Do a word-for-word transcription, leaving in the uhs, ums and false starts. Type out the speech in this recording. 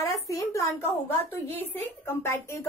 Same plant का होगा तो ये इसे कंपैट।